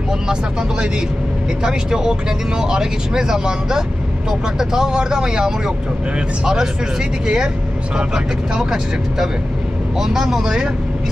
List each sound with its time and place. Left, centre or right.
0.3 s speech: right
9.9 s speech: centre